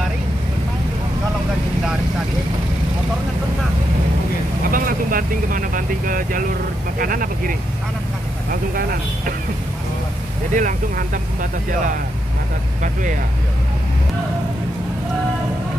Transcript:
Kalau nggak dihindari tadi, motornya kena. Oke. Abang langsung banting kemana? Banting ke jalur kanan apa kiri? Kanan, kanan. Langsung kanan. Jadi langsung hantam pembatas jalan, atas busway ya. Iya.